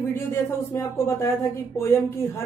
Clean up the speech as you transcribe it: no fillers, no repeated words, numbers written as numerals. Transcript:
video दिया था उसमें आपको बताया था कि पोएम की हर